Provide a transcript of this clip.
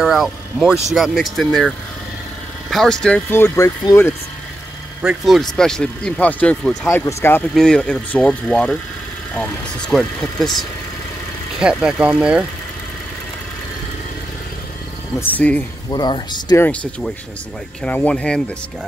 Out, moisture got mixed in there. Power steering fluid, brake fluid, it's brake fluid especially, but even power steering fluid, it's hygroscopic, meaning it absorbs water. So let's go ahead and put this cap back on there. Let's see what our steering situation is like. Can I one-hand this guy?